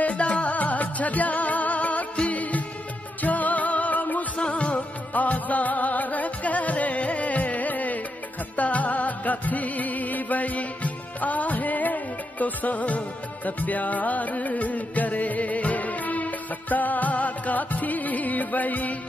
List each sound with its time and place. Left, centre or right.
0.0 s music: left
4.4 s music: left
5.1 s music: left